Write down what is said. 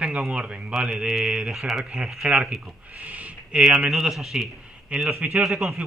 Tenga un orden, ¿vale? De jerárquico. A menudo es así. En los ficheros de configuración.